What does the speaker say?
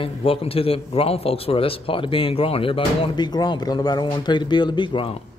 Welcome to the grown folks world. That's part of being grown. Everybody want to be grown, but don't nobody want to pay the bill to be grown.